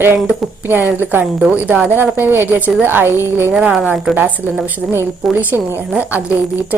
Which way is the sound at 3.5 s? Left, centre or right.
Centre.